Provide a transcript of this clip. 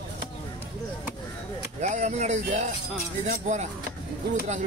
வேலை நடக்குது, நீ தான் போகிறேன். தூக்குறாங்க.